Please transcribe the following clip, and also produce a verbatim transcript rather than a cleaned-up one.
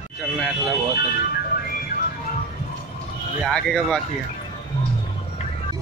चलना है थोड़ा बहुत अभी, अभी आगे का बाकी है।